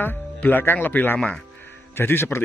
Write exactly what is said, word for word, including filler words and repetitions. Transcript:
Belakang lebih lama. Jadi seperti